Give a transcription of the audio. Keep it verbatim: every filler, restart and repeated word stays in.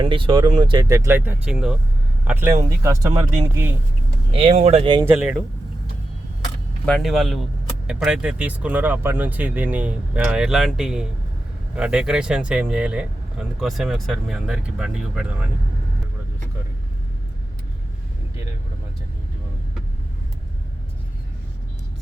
బండి షోరూమ్ నుంచి అయితే ఎట్లయితే వచ్చిందో అట్లే ఉంది. కస్టమర్ దీనికి ఏం కూడా చేయించలేడు. బండి వాళ్ళు ఎప్పుడైతే తీసుకున్నారో అప్పటి నుంచి దీన్ని ఆ, ఎలాంటి డెకరేషన్స్ ఏం చేయలే. అందుకోసమే ఒకసారి మీ అందరికీ బండి చూపెడదామని. కూడా చూసుకోరు, ఇంటీరియర్ కూడా మంచిగా నీట్గా ఉంది.